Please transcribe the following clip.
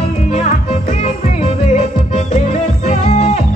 Vem, vem ver, estremecer.